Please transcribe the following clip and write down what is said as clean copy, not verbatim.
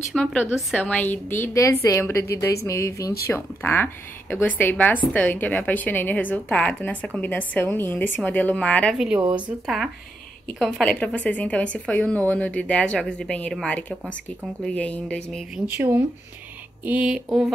Última produção aí de dezembro de 2021, tá? Eu gostei bastante, eu me apaixonei no resultado, nessa combinação linda, esse modelo maravilhoso, tá? E como falei pra vocês, então, esse foi o nono de 10 jogos de banheiro Mari que eu consegui concluir aí em 2021. E o